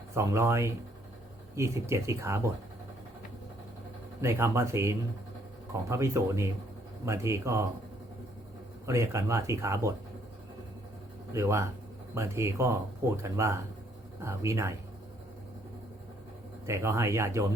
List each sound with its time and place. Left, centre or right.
0.1 s speech: centre
4.2 s speech: centre
8.9 s speech: centre
11.3 s speech: centre
16.6 s speech: centre